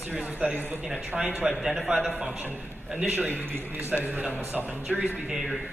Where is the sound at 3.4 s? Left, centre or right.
Right.